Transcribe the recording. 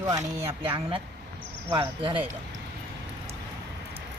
आणि आपल्या अंगणात वाळत घालायचा.